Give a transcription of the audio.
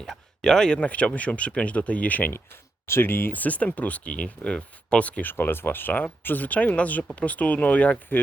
Ja jednak chciałbym się przypiąć do tej jesieni. Czyli system pruski, w polskiej szkole zwłaszcza, przyzwyczaił nas, że po prostu no, jak